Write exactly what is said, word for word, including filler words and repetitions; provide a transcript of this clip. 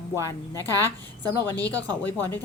วันนะคะสำหรับวันนี้ก็ขออวยพรทุก